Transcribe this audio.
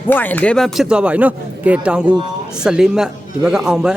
Point 11ဖြစ်သွားပါပြီနော်ကဲတောင်ကူ14မှတ်ဒီဘက်ကအောင်ပန်း။